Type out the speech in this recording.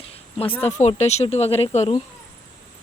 मस्त फोटोशूट वगैरे करू.